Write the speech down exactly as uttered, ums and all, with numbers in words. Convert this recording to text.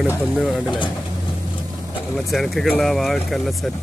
ഇപ്പം ഇന്ന് കണ്ടില്ലേ, നമ്മളെ ചെനക്കുള്ള ആ ഭാഗമൊക്കെ നല്ല സെറ്റ്.